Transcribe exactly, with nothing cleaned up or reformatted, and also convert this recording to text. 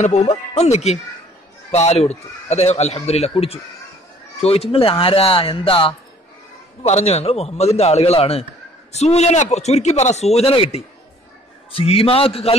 പോകുമ്പോ ഒന്ന് നിക്കി, പാല് കൊടുത്തു. അദ്ദേഹം അൽഹംദുലില്ലാ കുടിച്ചു. ചോദിച്ചു, നിങ്ങൾ ആരാ, എന്താ? പറഞ്ഞു, ഞങ്ങൾ മുഹമ്മദിന്റെ ആളുകളാണ്. സൂചന, ചുരുക്കി പറഞ്ഞ സൂചന കിട്ടി. സീമാക്ക്.